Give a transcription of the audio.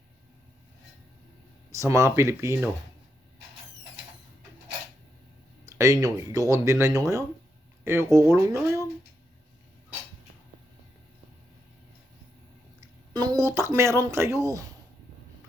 Sa mga Pilipino. Ayun yung ikukundina nyo ngayon. Ayun yung kukulong nyo ngayon. Anong utak meron kayo?